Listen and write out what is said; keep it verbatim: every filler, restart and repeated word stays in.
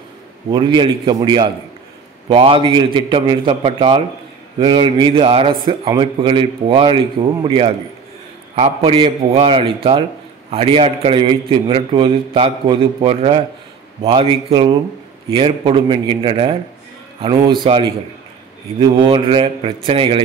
உறுதியளிக்க முடியாது. பாதியில் திட்டம் நிறுத்தப்பட்டால் இவர்கள் மீது அரசு அமைப்புகளில் புகார் அளிக்கவும் முடியாது. அப்படியே புகார் அளித்தால் அடியாட்களை வைத்து மிரட்டுவது, தாக்குவது போன்ற பாதிப்புகளும் ஏற்படும் என்கின்றனர் அனுபவசாலிகள். இதுபோன்ற பிரச்சனைகளை.